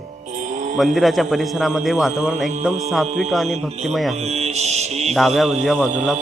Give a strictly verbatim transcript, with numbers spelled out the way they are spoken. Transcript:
मंदिराच्या परिसरामध्ये वातावरण एकदम सात्विक आणि भक्तिमय आहे. डाव्या उजव्या बाजूला.